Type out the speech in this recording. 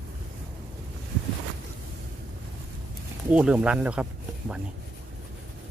โอ้เริ่มลั่นแล้วครับวันนี้